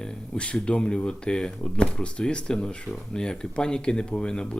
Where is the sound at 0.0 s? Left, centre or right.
Centre.